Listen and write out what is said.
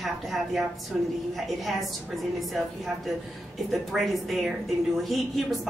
Have to have the opportunity. It has to present itself. You have to, if the threat is there, then do it. He responded.